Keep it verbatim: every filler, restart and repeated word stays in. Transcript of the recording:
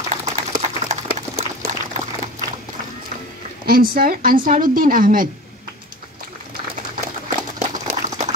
And Sir Ansaruddin Ahmed.